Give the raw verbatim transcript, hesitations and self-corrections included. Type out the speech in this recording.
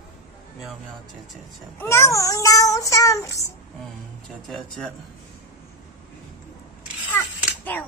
喵喵姐姐姐。 No no 嗯，姐姐姐。